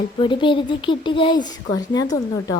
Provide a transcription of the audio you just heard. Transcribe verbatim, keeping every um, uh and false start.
പാൽപ്പൊടി പെരുതി കിട്ടി ഗൈസ്. കുറച്ച് ഞാൻ തിന്നു കേട്ടോ.